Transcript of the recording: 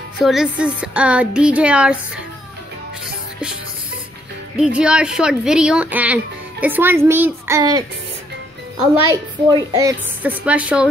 So this is DJR short video, and this one means it's a light for, it's the special.